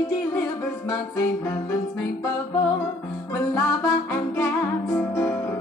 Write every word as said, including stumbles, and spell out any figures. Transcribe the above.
Delivers Mount Saint Helens main bubble with lava and gas.